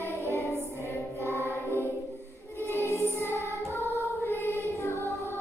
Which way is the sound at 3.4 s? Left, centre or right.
Right.